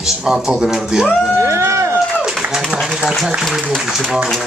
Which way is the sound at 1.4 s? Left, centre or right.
Right.